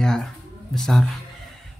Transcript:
Besar.